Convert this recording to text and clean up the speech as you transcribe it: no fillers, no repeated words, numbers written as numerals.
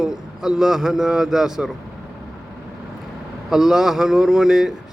ಅಲ್ಲಾಹನ ದಾಸರು. ಅಲ್ಲಾಹನೋರ್ವನೇ.